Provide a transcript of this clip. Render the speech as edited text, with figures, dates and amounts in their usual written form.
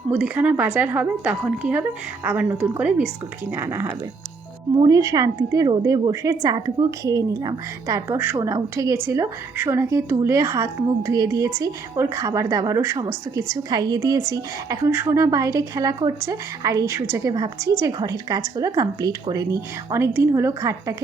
মুদিখানা বাজার হবে, তখন কি হবে, আবার নতুন করে বিস্কুট কিনে আনা হবে। মনের শান্তিতে রোদে বসে চাটুকু খেয়ে নিলাম। তারপর সোনা উঠে গেছিলো, সোনাকে তুলে হাত মুখ ধুয়ে দিয়েছি, ওর খাবার দাবারও সমস্ত কিছু খাইয়ে দিয়েছি। এখন সোনা বাইরে খেলা করছে, আর এই সুযোগে ভাবছি যে ঘরের কাজগুলো কমপ্লিট করে নিই। অনেক দিন হলো খাটটাকে।